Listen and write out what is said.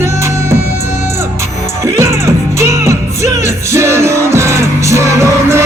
Raz, dwa, trzy! Zielone, zielone.